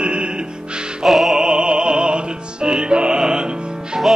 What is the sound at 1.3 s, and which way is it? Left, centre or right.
Music, right.